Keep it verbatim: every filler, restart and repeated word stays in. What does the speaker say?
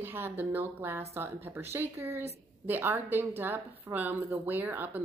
Have the milk glass salt and pepper shakers. They are dinged up from the wear up in